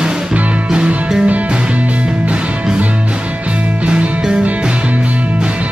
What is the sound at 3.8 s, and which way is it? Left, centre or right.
Music, right.